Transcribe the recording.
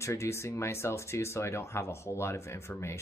Introducing myself to, so I don't have a whole lot of information.